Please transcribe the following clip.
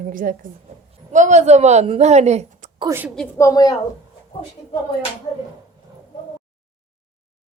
Güzel kızım. Mama zamanı hani. Koşup git mamayı al. Koş git mamayı al hadi.